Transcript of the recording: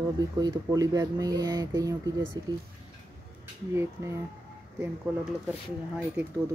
अभी कोई तो पॉली बैग में ही है कईयों की, जैसे कि ये इतने हैं, तो इनको अलग अलग करके यहाँ एक एक दो दो।